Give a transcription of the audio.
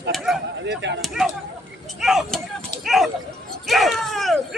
అదే తేడా.